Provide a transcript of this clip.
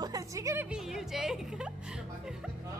Is she gonna be you, Jake?